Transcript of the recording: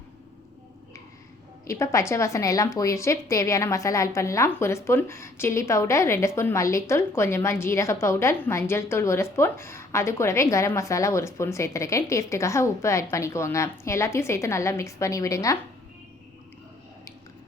இப்போ பச்சை வாசனை எல்லாம் போயிடுச்சு. தேவையான மசாலா ஆட் பண்ணலாம். ஒரு spoon chilli powder, 2 spoon மல்லித்தூள், கொஞ்சமாக ஜீரக பவுடர், மஞ்சள் தூள் ஒரு ஸ்பூன், அது கூடவே கரம் மசாலா ஒரு ஸ்பூன் சேர்த்துருக்கேன். டேஸ்ட்டுக்காக உப்பு ஆட் பண்ணிக்கோங்க. எல்லாத்தையும் சேர்த்து நல்லா மிக்ஸ் பண்ணி விடுங்க.